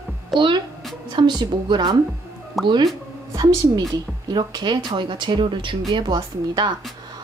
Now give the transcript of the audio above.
꿀 35g, 물 30ml 이렇게 저희가 재료를 준비해 보았습니다.